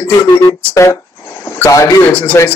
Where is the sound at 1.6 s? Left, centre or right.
Left.